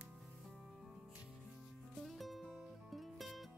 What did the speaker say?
(no speech)